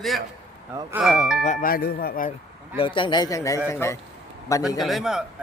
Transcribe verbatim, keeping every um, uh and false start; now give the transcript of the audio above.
เนี่ย เอาว่าว่าว่าดูว่าว่าเดี๋ยวจังไดจังไดจังไดบัดนี้ มันก็เลยมา